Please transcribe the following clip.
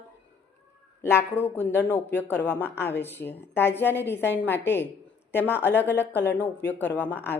લાકડું, ગુંદરનો ઉપયોગ કરવામાં આવે છે. તાજિયાની ડિઝાઇન માટે તેમાં અલગ અલગ કલરનો ઉપયોગ કરવામાં આવે.